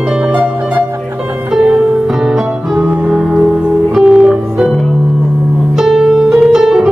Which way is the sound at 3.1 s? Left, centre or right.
Centre.